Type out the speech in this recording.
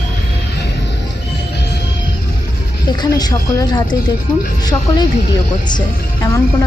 এখানে সকলের হাতেই দেখুন, সকলেই ভিডিও করছে, এমন কোনো।